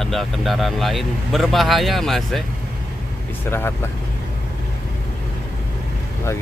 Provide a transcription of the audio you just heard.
Ada kendaraan lain berbahaya, Mas. Istirahatlah. Lagi.